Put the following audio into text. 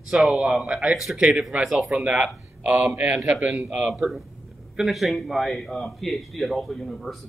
So I extricated myself from that and have been finishing my PhD at Aalto University.